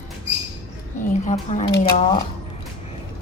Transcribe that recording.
นี่ครับข้างหน้ามีล้อ